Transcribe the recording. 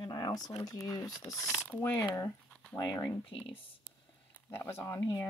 And I also used the square layering piece that was on here.